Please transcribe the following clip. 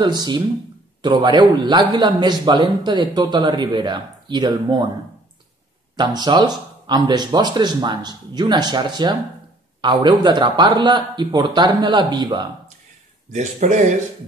Del cim trobareu l'àguila més valenta de tota la ribera i del món. Tan sols amb les vostres mans i una xarxa haureu d'atrapar-la i portar-me-la viva. Després.